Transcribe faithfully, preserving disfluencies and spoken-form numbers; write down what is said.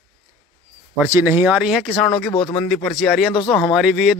पर्ची नहीं आ रही है किसानों की, बहुत मंदी पर्ची आ रही है दोस्तों। हमारी भी ये।